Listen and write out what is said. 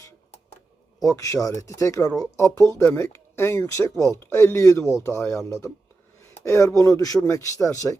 Ok işareti. Tekrar o apple demek en yüksek volt. 57 volta ayarladım. Eğer bunu düşürmek istersek.